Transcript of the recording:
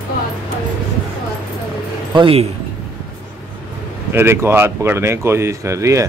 ये देखो हाथ पकड़ने की कोशिश कर रही है।